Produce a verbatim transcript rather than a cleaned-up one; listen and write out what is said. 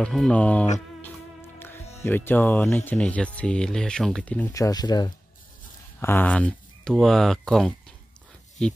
Nó rồi cho nên cho này cho gì lấy trong cái tiếng cha sẽ là à tua cổng.